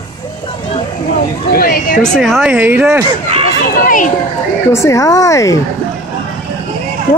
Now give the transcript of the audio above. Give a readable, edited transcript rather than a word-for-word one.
Go say hi, Hayden. Go say hi. Go say hi.